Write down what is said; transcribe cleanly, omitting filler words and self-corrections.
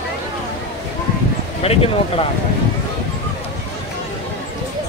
ഇവിടേക്ക് നോക്കടാ.